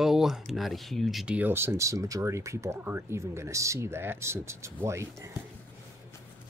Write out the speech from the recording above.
Not a huge deal since the majority of people aren't even going to see that since it's white.